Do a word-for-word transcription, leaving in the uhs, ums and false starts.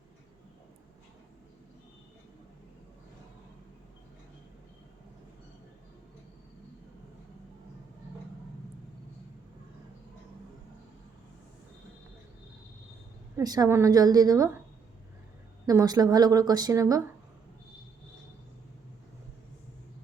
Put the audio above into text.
সামান্য জল দিয়ে দেবো, মশলা ভালো করে কষিয়ে নেব।